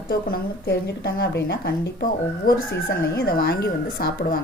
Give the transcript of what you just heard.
மருத்துவ குணங்களும் தெரிஞ்சுக்கிட்டாங்க அப்படின்னா கண்டிப்பாக ஒவ்வொரு சீசன்லையும் இதை வாங்கி வந்து சாப்பிடுவாங்க.